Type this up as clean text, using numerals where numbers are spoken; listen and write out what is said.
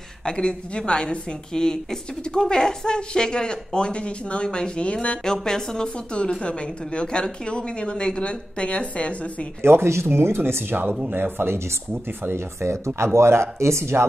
Acredito demais, assim, que esse tipo de conversa chega onde a gente não imagina. Eu penso no futuro também, entendeu? Eu quero que o menino negro tenha acesso, assim. Eu acredito muito nesse diálogo, né? Eu falei de escuta e falei de afeto. Agora, esse diálogo